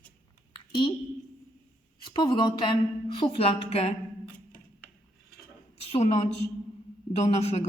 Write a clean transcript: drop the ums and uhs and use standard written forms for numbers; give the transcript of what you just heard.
I z powrotem szufladkę wsunąć do naszego.